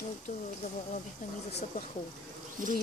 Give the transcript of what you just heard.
To zavolala bych na něj zase plachou. Budu.